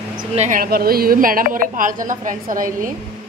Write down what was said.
ಸುಮ್ಮನೆ ಹೇಳ್ಬಾರ್ದು. ಇವು ಮೇಡಮ್ ಅವ್ರಿಗೆ ಭಾಳ ಜನ ಫ್ರೆಂಡ್ಸ್ ಅರ ಇಲ್ಲಿ.